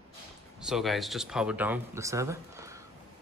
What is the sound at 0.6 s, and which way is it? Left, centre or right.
Speech, centre.